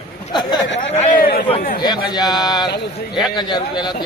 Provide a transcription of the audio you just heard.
1000, 1000 રૂપિયા.